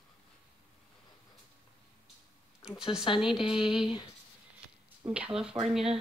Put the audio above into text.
It's a sunny day in California.